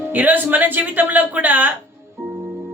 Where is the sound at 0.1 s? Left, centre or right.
Right.